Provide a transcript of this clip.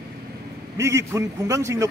ꯃꯤꯒꯤ ꯈꯨꯡꯒꯪꯁꯤꯡꯗ꯫